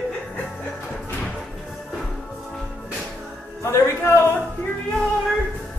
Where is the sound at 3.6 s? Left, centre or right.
Left.